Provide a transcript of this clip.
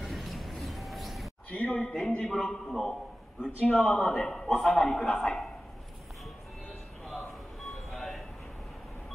黄色い点字ブロックの内側までお下がりください。